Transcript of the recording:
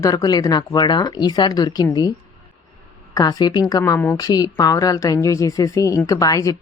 దొరకలేదు నాకు వడ, ఈసారి దొరికింది. కాసేపు ఇంకా మా మోక్షి పావురాలతో ఎంజాయ్ చేసేసి ఇంకా బాయ్.